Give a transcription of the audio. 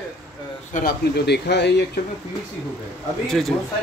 Sir आपने जो देखा है ये एक्चुअल में पीवीसी हुड है। अभी बहुत सारी।